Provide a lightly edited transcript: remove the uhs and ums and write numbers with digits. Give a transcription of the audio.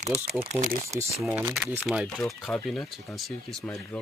Just open this this morning. This is my drug cabinet. You can see this is my drug.